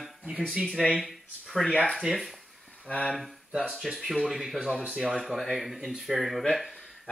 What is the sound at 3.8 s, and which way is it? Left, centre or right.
Speech, centre.